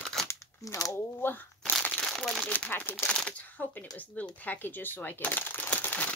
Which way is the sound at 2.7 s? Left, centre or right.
Left.